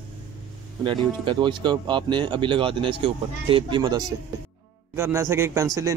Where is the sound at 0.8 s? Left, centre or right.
Centre.